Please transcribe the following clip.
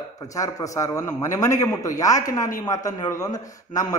ಪ್ರಚಾರ ಪ್ರಸಾರವನ್ನು ಮನೆ ಮನೆಗೆ ಮುಟ್ಟು. ಯಾಕೆ ನಾನು ಈ ಮಾತನ್ನು ಹೇಳೋದು ಅಂದ್ರೆ, ನಮ್ಮ